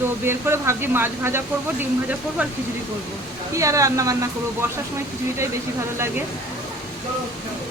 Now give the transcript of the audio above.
তো বের করে ভাবছি মাছ ভাজা করবো, ডিম ভাজা করবো আর খিচুড়ি করবো। কি আর রান্না বান্না করবো, বর্ষার সময় খিচুড়িটাই বেশি ভালো লাগে।